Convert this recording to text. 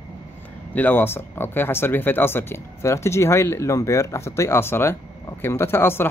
للاواصر، okay، حيصير بها فد اصرتين. فراح تجي هاي ال lone pair راح تعطي اصره، okay، منطتها اصره.